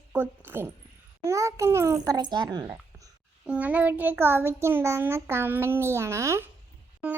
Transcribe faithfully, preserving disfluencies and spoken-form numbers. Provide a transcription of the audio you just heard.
കൊത്തി എന്നതൊക്കെ ഞങ്ങൾ പറിക്കാറുണ്ട്. നിങ്ങളുടെ വീട്ടിൽ കോവയ്ക്കുണ്ടോയെന്ന് കമൻറ്റ് ചെയ്യണേ.